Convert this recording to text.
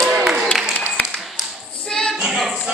He